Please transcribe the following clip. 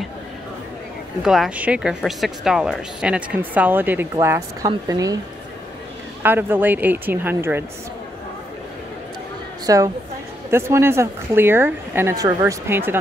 Glass shaker for $6, and it's Consolidated Glass Company out of the late 1800s. So this one is a clear and it's reverse painted on.